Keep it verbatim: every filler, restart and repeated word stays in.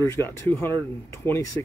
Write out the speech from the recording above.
Got two hundred twenty-six.